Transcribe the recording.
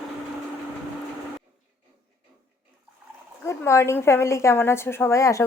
Good morning family, কেমন আছো সবাই? আশা